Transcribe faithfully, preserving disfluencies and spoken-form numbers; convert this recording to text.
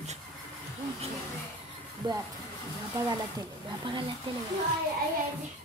Voy a, voy a apagar la tele, voy a apagar la tele. Ay, ay, ay.